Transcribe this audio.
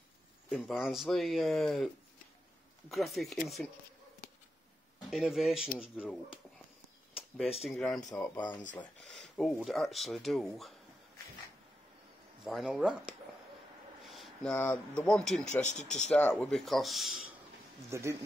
In Barnsley, Graphic Innovations Group, based in Grimethorpe, Barnsley, who would actually do vinyl wrap. Now, they weren't interested to start with because they didn't